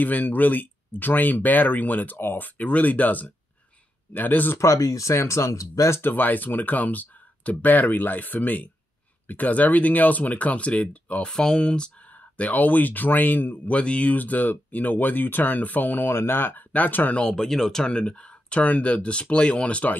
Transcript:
Even really drain battery when it's off. It really doesn't. Now, this is probably Samsung's best device when it comes to battery life for me, because everything else when it comes to their phones, they always drain whether you use the, you know, whether you turn the phone on or not. Not turn on, but, you know, turn the display on and start.